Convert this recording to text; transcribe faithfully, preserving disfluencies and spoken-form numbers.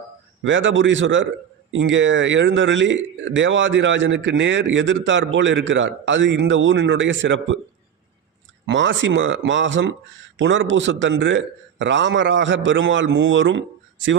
வேதபுரீஸ்வரர் இங்கே எழுந்தருளி தேவாதிராஜனுக்கு நேர் எதிர்த்தாற் போல் இருக்கிறார். அது இந்த ஊரினுடைய சிறப்பு. மாசி மா மாதம் புனர்பூசத்தன்று ராமராக பெருமாள் மூவரும் சிவ.